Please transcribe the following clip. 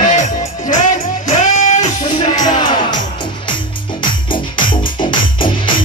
Jai Jai Shri Ram.